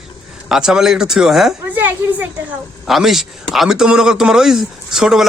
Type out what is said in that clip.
আচ্ছা, আমার লাগে একটু থুয়ো, হ্যাঁ। বলছে একই একটা খাও। আমি তো মনে করো তোমার ওই ছোটবেলা।